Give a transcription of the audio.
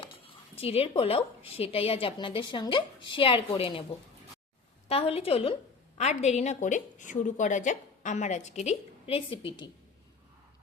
চিড়ের পোলাও, সেটাই আজ আপনাদের সঙ্গে শেয়ার করে নেব। তাহলে চলুন আর দেরি না করে শুরু করা যাক আমার আজকের এই রেসিপিটি।